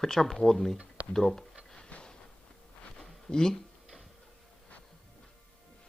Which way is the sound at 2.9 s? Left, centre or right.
Centre.